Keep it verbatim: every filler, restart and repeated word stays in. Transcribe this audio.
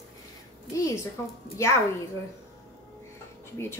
These are called Yowies. Uh, should be a